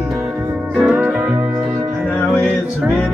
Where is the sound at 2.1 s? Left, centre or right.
Left.